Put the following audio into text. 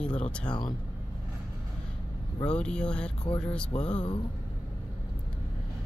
Little town. Rodeo headquarters. Whoa.